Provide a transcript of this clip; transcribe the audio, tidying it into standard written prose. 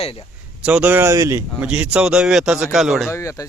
14 वेळा वेली, म्हणजे ही 14व्या वेताचं कालवड आहे.